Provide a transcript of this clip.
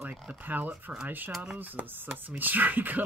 Like the palette for eyeshadows is Sesame Street.